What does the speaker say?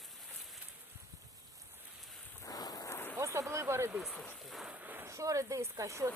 Особливо редисочку. Що редиска, що